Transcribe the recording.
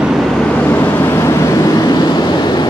(no speech)